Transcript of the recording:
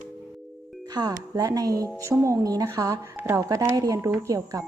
ค่ะ และในชั่วโมงนี้นะคะ เราก็ได้เรียนรู้เกี่ยวกับ